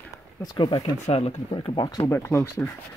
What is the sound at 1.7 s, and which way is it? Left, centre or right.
Speech, left.